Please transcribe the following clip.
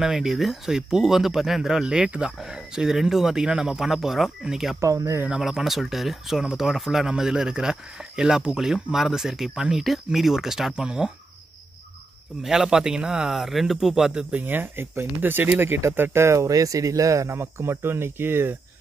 வேண்டியது. ஸோ பூ வந்து பார்த்திங்கன்னா இந்த தடவை லேட்டு தான். ஸோ இது ரெண்டும் பார்த்திங்கன்னா நம்ம பண்ண போகிறோம். இன்றைக்கி அப்பா வந்து நம்மளை பண்ண சொல்லிட்டாரு. ஸோ நம்ம தோட்டம் ஃபுல்லாக நம்ம இதில் இருக்கிற எல்லா பூக்களையும் மருந்து சேர்க்கை பண்ணிவிட்டு மீதி ஒர்க்கை ஸ்டார்ட் பண்ணுவோம். மேலே பார்த்தீங்கன்னா ரெண்டு பூ பார்த்துருப்பீங்க. இப்போ இந்த செடியில் கிட்டத்தட்ட ஒரே செடியில் நமக்கு மட்டும் இன்றைக்கி